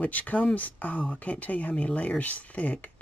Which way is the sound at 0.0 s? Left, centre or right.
Left.